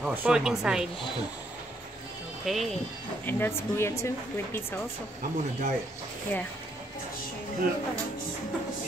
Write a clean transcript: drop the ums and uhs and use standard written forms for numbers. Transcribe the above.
Oh, Pork inside. Okay. Okay. And that's Kuya too, with pizza also. I'm on a diet. Yeah.